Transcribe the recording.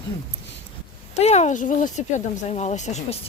Та я ж велосипедом займалася ж постійно.